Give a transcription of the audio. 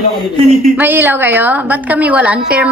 May ilaw kayo? Ba't kami wala? Unfair.